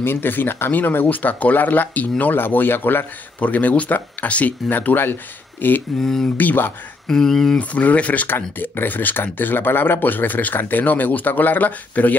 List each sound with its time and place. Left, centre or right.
0.0 s speech: left
3.3 s speech: left
5.9 s speech: centre
6.3 s speech: left
7.1 s speech: centre
7.5 s speech: left
8.3 s speech: left